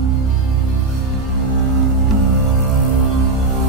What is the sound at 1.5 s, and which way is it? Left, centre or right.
Music, right.